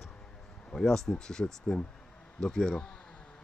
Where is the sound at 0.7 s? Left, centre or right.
Centre.